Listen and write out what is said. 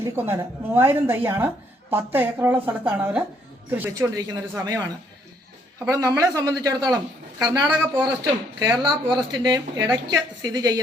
നെല്ലിക്കുന്നേൽ 3000 തൈയാണ് 10 ഏക്കറോളം സ്ഥലത്താണ് അവർ കൃഷി വെച്ചുകൊണ്ടിരിക്കുന്ന ഒരു സമയമാണ്. അപ്പോൾ നമ്മളെ സംബന്ധിച്ചിടത്തോളം കർണാടക ഫോറസ്റ്റും കേരള ഫോറസ്റ്റിന്റെയും ഇടയ്ക്ക് സ്ഥിതി ചെയ്യുന്ന.